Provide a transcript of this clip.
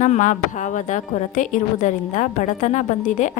ನಮ್ಮ ಭಾವದ ಕೊರತೆ ಇರುವುದರಿಂದ ಬಡತನ ಬಂದಿದೆ.